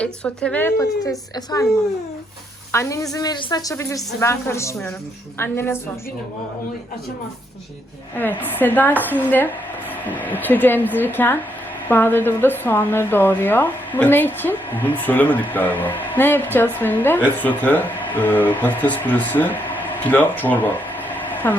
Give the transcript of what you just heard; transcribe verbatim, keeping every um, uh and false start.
Et sote ve patates. Efendim hanım. Annen izin verirse açabilirsin. Ben karışmıyorum. Annene sor. Günüm o, onu açamazsın. Evet, Seda şimdi çocuğu emzirirken Bahadır da burada soğanları doğruyor. Bu ne için? Bugün söylemedik galiba. Ne yapacağız şimdi? Et sote, e, patates püresi, pilav, çorba. Tamam.